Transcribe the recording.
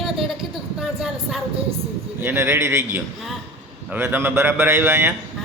તો એને કીધું કે ત્યાં ચાલે, સારું થયું છે. એને રેડી થઈ ગયું? હા. હવે તમે બરાબર આવ્યા અહીંયા?